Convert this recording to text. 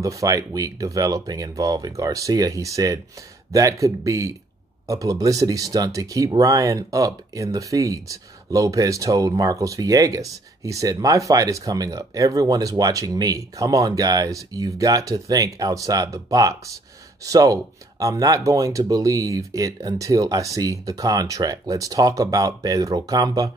The fight week developing involving Garcia. He said that could be a publicity stunt to keep Ryan up in the feeds. Lopez told Marcos Villegas. He said, my fight is coming up. Everyone is watching me. Come on, guys. You've got to think outside the box. So I'm not going to believe it until I see the contract. Let's talk about Pedro Campa.